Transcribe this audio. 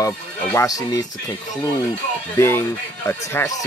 Or why she needs to conclude being attached to